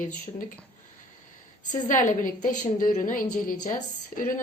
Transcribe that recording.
Düşündük. Sizlerle birlikte şimdi ürünü inceleyeceğiz. Ürünün